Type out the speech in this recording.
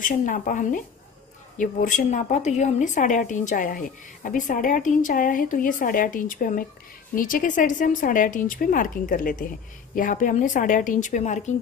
Portion नापा हमने, ये पोर्शन नापा तो ये हमने 8.5 इंच आया है। अभी 8.5 इंच आया है तो ये 8.5 इंच पे हमें नीचे के साइड से हम 8.5 इंच पे मार्किंग कर लेते हैं। यहाँ पे हमने 8.5 इंच पे मार्किंग।